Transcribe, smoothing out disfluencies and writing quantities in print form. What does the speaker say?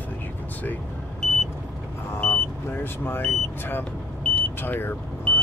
As you can see. There's my temp tire.